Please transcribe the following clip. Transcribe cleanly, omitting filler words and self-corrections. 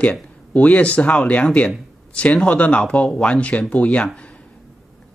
点，5月10号2点前后的脑波完全不一样。